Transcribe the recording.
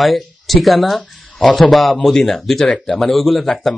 হয় ঠিকানা অথবা মদিনা, দুইটার একটা, মানে ওইগুলো রাখতাম।